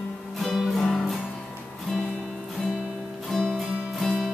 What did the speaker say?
(no speech)